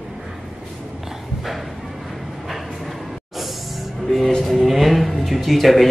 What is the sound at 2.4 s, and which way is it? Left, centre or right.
Music, centre.